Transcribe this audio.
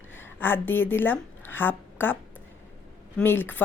আর দিয়ে দিলাম half cup milk.